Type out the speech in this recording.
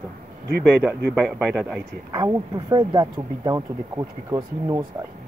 Do you buy that idea? I would prefer that to be down to the coach because he knows.